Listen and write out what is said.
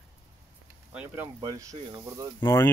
Они прям большие, но правда. Но они.